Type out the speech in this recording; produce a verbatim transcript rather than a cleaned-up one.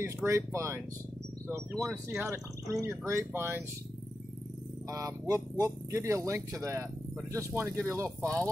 These grapevines. So if you want to see how to prune your grapevines, um, we'll, we'll give you a link to that. But I just want to give you a little follow.